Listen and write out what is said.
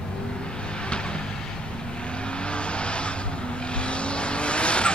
(no speech)